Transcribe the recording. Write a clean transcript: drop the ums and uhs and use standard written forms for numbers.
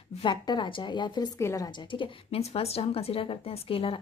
Vector आ जाए या फिर स्केलर आ जाए, ठीक है। मीन्स फर्स्ट हम कंसीडर करते हैं स्केलर।